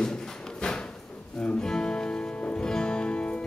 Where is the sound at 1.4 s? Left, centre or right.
Centre.